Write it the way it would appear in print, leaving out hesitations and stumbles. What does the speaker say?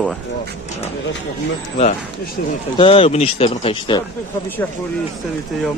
Wah. Wah. Aywa, Bni Ctaben, qa Ictaben.